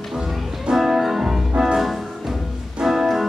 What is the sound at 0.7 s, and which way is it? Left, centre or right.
Music, centre.